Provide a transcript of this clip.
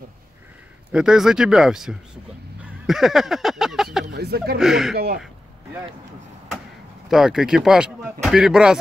Это из-за тебя все. Сука. Из-за короткого. Так, экипаж перебрасывает.